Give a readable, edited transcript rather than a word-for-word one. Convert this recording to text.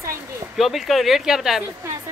आएंगे। 24 का रेट क्या बताया?